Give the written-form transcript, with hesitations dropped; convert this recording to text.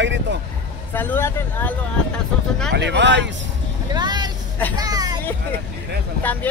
Grito. Salúdate hasta Sonsonate. Alibais. Alibais. Sí. También.